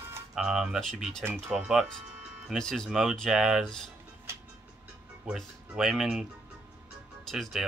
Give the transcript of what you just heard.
That should be 10 to 12 bucks. And this is Mojazz with Wayman Tisdale.